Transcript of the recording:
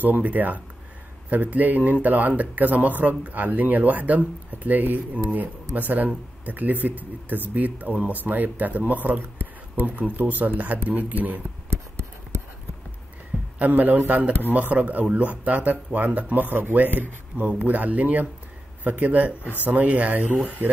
النظام بتاعك. فبتلاقي ان انت لو عندك كذا مخرج على اللينيا الواحدة، هتلاقي ان مثلا تكلفة التثبيت أو المصنعية بتاعت المخرج ممكن توصل لحد 100 جنيه. اما لو انت عندك المخرج أو اللوحة بتاعتك وعندك مخرج واحد موجود على اللينيا، فكده الصنايعي هيروح.